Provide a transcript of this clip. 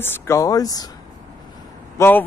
Guys. Well,